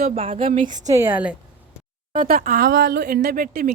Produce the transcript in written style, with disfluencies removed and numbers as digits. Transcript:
బాగా మిక్స్ చేయాలి. తర్వాత ఆవాలు ఎండబెట్టి.